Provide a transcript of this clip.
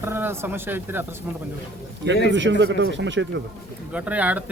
ಗಟ್ರ ಸಮಸ್ಯೆ ಐತ್ರಿ, ಅದ್ರ ಸಂಬಂಧ ಬಂದಿವಿ. ಎಷ್ಟು ದಿವಸದಿಂದ ಗಟರ ಸಮಸ್ಯೆ ಐತ್ರಿ ಅದು? ಗಟ್ರ 2.